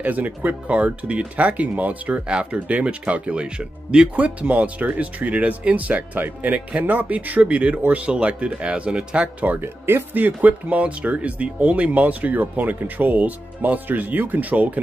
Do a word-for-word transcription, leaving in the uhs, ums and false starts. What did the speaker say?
As an equipped card to the attacking monster after damage calculation. The equipped monster is treated as insect type, and it cannot be tributed or selected as an attack target. If the equipped monster is the only monster your opponent controls, monsters you control can